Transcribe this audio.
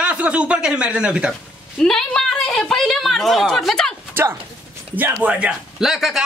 10 गो से ऊपर के ही मार देने अभी तक। नहीं मारे है, पहले मारे छले छोट में। चल जा जा बुआ जा। ले काका।